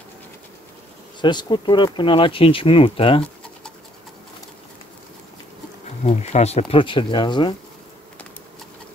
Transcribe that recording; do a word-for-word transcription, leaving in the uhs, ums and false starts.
Se scutură până la cinci minute. Așa se procedează.